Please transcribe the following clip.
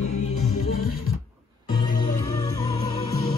(no speech)